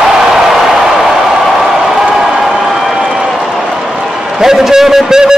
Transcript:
Thank you, Jeremy.